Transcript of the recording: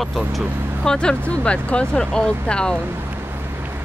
Kotor too. Kotor too, but Kotor Old Town.